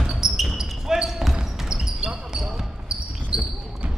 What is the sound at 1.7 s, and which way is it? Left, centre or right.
Basketball bounce, right.